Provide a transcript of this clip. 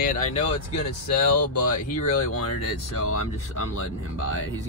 And I know it's gonna sell, but he really wanted it, so I'm letting him buy it. He's